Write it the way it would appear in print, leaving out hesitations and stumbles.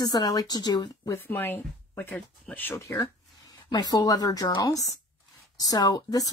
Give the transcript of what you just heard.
That I like to do with my, like I showed here, my faux leather journals. So this